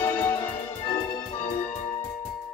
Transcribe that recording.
(no speech)